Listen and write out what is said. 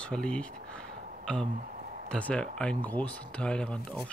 Verlegt, dass er einen großen Teil der Wand auf.